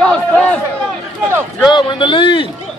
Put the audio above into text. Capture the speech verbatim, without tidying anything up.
Go, win the lead.